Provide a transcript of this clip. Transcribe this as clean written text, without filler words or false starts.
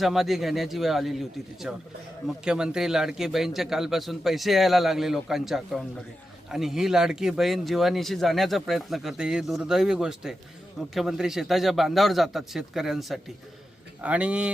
समाधी घेण्याची वेळ आलेली होती तिच्यावर. मुख्यमंत्री लाडकी बहीणचे कालपासून पैसे यायला लागले लोकांच्या अकाउंटमध्ये आणि ही लाडकी बहीण जीवानीशी जाण्याचा प्रयत्न करते, ही दुर्दैवी गोष्ट आहे. मुख्यमंत्री शेताच्या बांधावर जातात शेतकऱ्यांसाठी आणि.